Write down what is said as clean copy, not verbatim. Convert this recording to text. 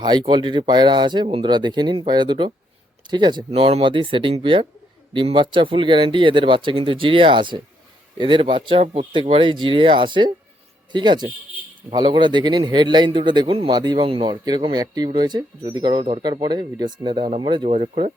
High কোয়ালিটির পায়রা আছে বন্ধুরা, দেখে নিন পায়রা দুটো, ঠিক আছে। নর্মাদি সেটিং পেয়ার, ডিম বাচ্চা ফুল গ্যারান্টি। এদের বাচ্চা কিন্তু জিরিয়া আসে, এদের বাচ্চা প্রত্যেকবারেই জিরিয়া আসে, ঠিক আছে। ভালো করে দেখে নিন, হেডলাইন দুটো দেখুন, মাদি এবং নর কীরকম অ্যাক্টিভ রয়েছে। যদি কারো দরকার পড়ে ভিডিও স্ক্রিনে দেওয়া নম্বরে যোগাযোগ করে।